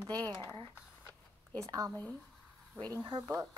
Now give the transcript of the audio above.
There is Ahmu reading her book.